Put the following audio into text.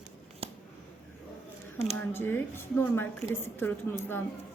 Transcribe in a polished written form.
Hemencik normal klasik tarotumuzdan.